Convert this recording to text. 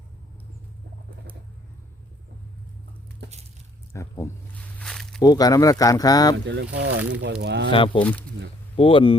ครับผม ปูการนมัสการครับ เจริญพ่อนุ่มพอถวาย ครับผม ปูอัน